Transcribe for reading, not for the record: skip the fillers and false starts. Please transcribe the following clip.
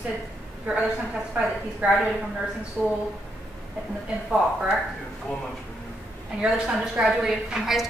Said your other son testified that he's graduated from nursing school in the fall, correct? Yeah, 4 months from now. And your other son just graduated from high school.